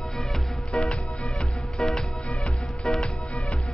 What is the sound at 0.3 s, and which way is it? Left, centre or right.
Music, centre.